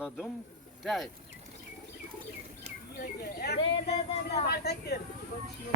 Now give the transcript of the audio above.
দম দেয়। দে দে দে।